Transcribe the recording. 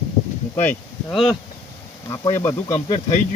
હું કઈ હા. આપણે એ બધું કમ્પ્લીટ થઈ ગયું.